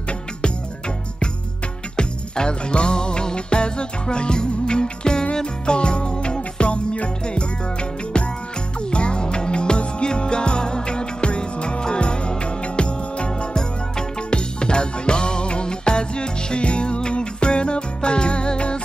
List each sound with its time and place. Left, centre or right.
2.0 s music: left
8.9 s music: left